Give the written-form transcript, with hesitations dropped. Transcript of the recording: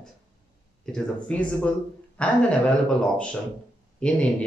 It is a feasible and an available option in India.